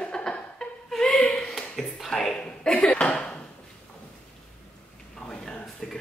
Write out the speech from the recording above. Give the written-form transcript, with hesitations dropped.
It's tight. Oh yeah, stick it.